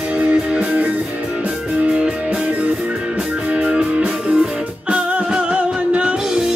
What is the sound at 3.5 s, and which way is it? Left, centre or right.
Music, right.